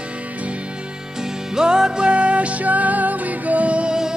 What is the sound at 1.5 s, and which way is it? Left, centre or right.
Music, centre.